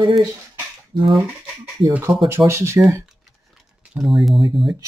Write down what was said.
Guys, now you have a couple of choices here. I don't know how you're going to make them out.